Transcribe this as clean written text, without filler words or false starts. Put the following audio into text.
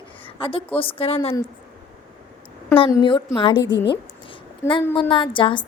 ಅದಕ್ಕೋಸ್ಕರ ನಾನು ಮ್ಯೂಟ್ ಮಾಡಿದ್ದೀನಿ. ನಮ್ಮನ್ನು ಜಾಸ್ತಿ.